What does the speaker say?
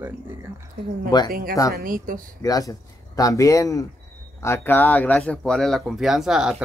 Bendiga. Que los mantenga sanitos. Gracias. También acá, gracias por darle la confianza.